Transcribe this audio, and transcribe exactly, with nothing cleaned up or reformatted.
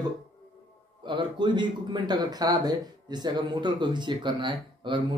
अगर कोई भी इक्विपमेंट अगर ख़राब है, जैसे अगर मोटर को भी चेक करना है, अगर।